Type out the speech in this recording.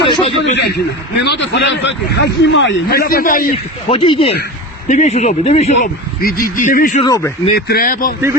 Ззаді. Не треба стояти ззаді. Хай знімає, не нападай їх. Одійди. Диви, що робить, диви, що робить. Відійдіть. Диви, що робить. Не треба. Диви.